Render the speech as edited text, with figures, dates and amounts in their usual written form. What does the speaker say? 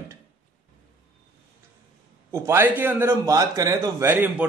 उपाय के अंदर हम बात करें तो वेरी इंपॉर्टेंट।